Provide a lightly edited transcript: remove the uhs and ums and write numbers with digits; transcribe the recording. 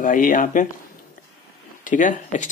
लगाइए यहाँ पे, ठीक है।